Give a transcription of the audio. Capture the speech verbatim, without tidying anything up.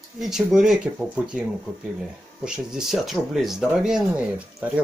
И чебуреки по пути мы купили. По шестьдесят рублей здоровенные, в тарелке.